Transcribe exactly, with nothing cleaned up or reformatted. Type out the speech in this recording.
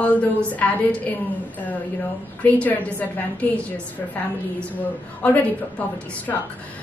All those added in, uh, you know, greater disadvantages for families who are already poverty struck.